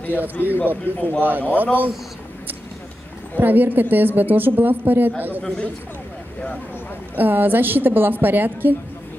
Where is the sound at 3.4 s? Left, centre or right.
Right.